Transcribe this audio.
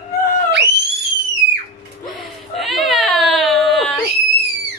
Yeah.